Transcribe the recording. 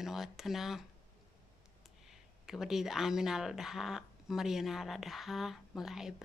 Waa tanaa gabadheyda, Aaminaa la dhahaa, Maryanaa la dhahaa, magacyo.